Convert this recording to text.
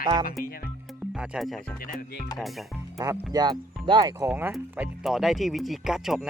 ตาม ฝั่งนี้ใช่ไหม ใช่ใช่ใช่ จะได้แบบแยก ใช่ใช่นะครับ อยากได้ของนะ ไปติดต่อได้ที่ VG Card Shop นะ.